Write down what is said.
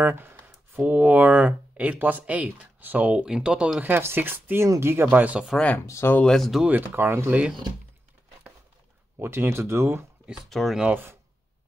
For 8 plus 8. So in total we have 16 gigabytes of RAM. So let's do it currently. What you need to do is turn off.